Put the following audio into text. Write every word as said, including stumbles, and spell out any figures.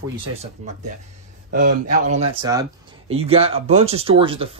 Before you say something like that. Um, outlet on that side. And you got a bunch of storage at the